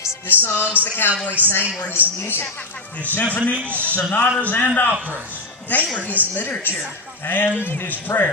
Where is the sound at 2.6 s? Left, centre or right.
Left.